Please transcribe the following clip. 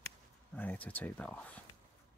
I need to take that off.